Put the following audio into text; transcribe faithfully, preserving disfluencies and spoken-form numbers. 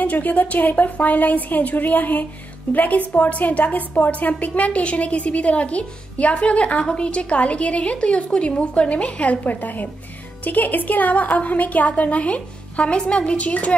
जो कि अगर चेहरे पर फाइन लाइंस हैं, झुर्रियाँ हैं, ब्लैक स्पॉट्स हैं, डार्क स्पॉट्स हैं, पिगमेंटेशन है किसी भी तरह की, या फिर अगर आंखों के नीचे काले घेरे हैं तो ये उसको रिमूव करने में हेल्प करता है। ठीक है, इसके अलावा अब हमें क्या करना है, हमें इसमें अगली चीज़ जो